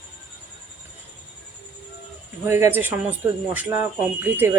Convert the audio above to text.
হয়ে গেছে সমস্ত মশলা কমপ্লিট। এবার।